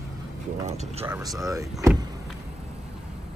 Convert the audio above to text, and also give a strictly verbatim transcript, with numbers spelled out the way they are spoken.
Go around to the driver's side.